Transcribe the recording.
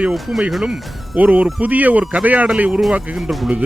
ஒப்புமைகளும் ஒரு புதிய ஒரு கதையாடலை உருவாக்குகின்ற பொழுது.